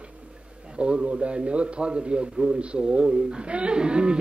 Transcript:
Oh Rhoda, I never thought that you have grown so old.